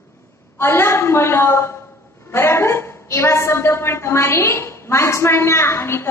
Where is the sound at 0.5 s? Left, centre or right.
Left.